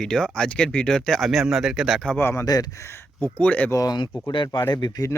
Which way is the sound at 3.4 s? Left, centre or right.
Left.